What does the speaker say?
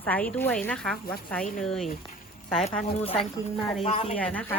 ไซส์ด้วยนะคะ วัดไซส์เลย สายพันธุ์มูซังคิงมาเลเซียนะคะ